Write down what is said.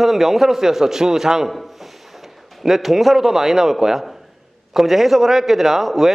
명사로 쓰였어. 주장. 근데 동사로 더 많이 나올 거야. 그럼 이제 해석을 할게, 얘들아.